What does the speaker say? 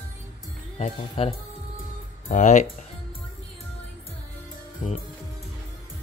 Đấy, các bác thấy này. Đấy. Ừ.